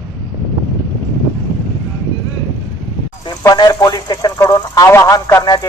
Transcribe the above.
Pimpalner police station कडून आवाहन करण्यात.